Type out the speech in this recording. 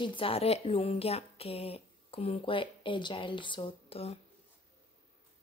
Utilizzare l'unghia che comunque è gel sotto.